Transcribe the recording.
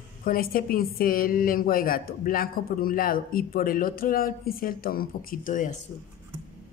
Con este pincel lengua de gato, blanco por un lado y por el otro lado del pincel tomo un poquito de azul.